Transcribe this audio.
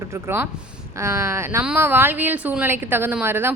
போட்டுட்ருக்குறோம். நம்ம வாழ்வியல் சூழ்நிலைக்கு தகுந்த மாதிரி தான்.